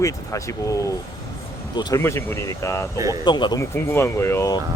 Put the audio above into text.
게이트 타시고 또 젊으신 분이니까 또 네. 어떤가 너무 궁금한 거예요.